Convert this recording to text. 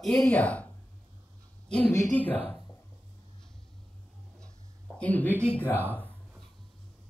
Area in VT graph.